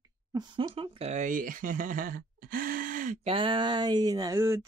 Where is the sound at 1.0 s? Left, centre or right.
Right.